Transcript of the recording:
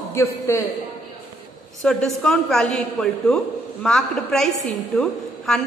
Gift. So discount value equal to marked price into 100.